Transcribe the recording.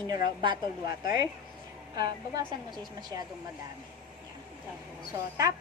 Mineral bottled water. Bawasan mo sis, masyadong madami. Yan. So, tapos,